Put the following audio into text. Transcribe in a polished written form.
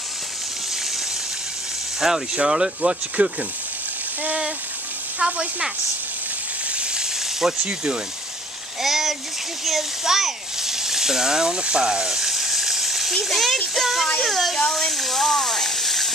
Howdy, Charlotte. What you cooking? Cowboy's mess. What you doing? Just cooking the fire. Keep an eye on the fire. He's gonna keep the fire going roaring.